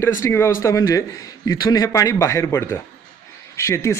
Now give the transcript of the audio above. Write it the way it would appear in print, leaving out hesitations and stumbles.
Interesting व्यवस्था म्हणजे इथून हे पाणी बाहेर पडतं. शेती.